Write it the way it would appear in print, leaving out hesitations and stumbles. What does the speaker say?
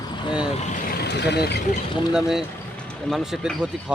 এখানে খুব কম দামে মানুষের পেট ভর্তি খাওয়া।